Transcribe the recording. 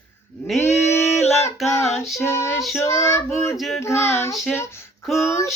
নীল আকাশে সবুজ ঘাসে। খুশি।